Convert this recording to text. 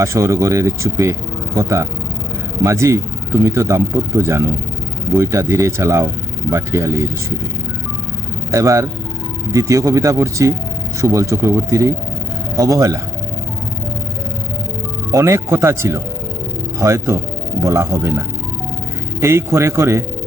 বাসর ঘরের চুপে কথা, মাঝি তুমি তো দাম্পত্য জানো, বইটা ধীরে চালাও বাটিয়ালির সুরে। এবার দ্বিতীয় কবিতা পড়ছি সুবল চক্রবর্তীরই অবহেলা। অনেক কথা ছিল, হয়তো বলা হবে না, এই করে করে।